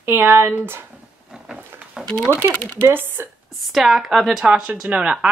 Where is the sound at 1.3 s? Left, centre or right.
Centre.